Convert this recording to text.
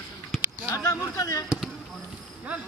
Nereden vur kaleye? Gel.